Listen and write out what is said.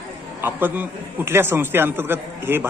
आपण कुठल्या संस्थेअंतर्गत हे?